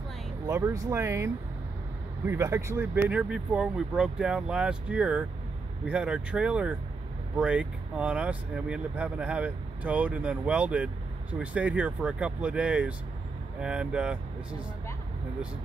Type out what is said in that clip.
Lane. Lover's Lane. We've actually been here before when we broke down last year. We had our trailer break on us and we ended up having to have it towed and then welded. So we stayed here for a couple of days, and this is